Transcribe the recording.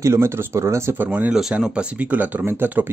Kilómetros por hora se formó en el Océano Pacífico la tormenta tropical.